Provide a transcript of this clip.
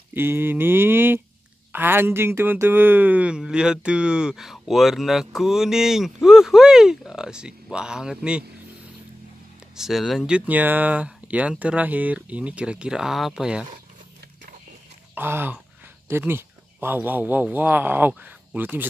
Ini anjing teman-teman. Lihat tuh, warna kuning. Wuhui, asik banget nih. Selanjutnya yang terakhir ini kira-kira apa ya? Wow, lihat nih. Wow, wow, wow, wow. Mulutnya bisa